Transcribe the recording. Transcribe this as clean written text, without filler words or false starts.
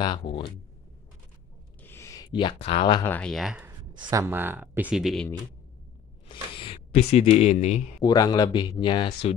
Tahun. Ya kalah lah ya sama VCD ini. VCD ini kurang lebihnya sudah.